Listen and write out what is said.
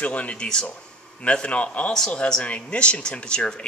Fuel in a diesel. Methanol also has an ignition temperature of